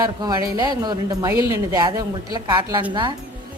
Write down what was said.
இருக்கும் வழியில் இன்னும் ஒரு 2 மயில் நின்றுது. அதை உங்கள்கிட்ட காட்டலான்னு தான்.